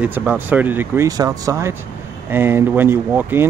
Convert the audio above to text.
It's about 30 degrees outside, and when you walk in,